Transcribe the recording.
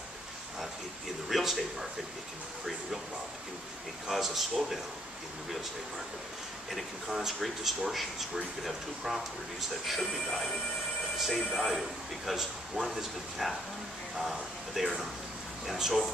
In the real estate market, it can create a real problem. It can cause a slowdown in the real estate market, and it can cause great distortions where you could have two properties that should be valued at the same value because one has been capped, but they are not. And so